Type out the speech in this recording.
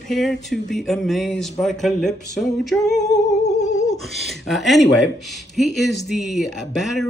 Prepare to be amazed by Calypso Joe. Anyway, he is the battery.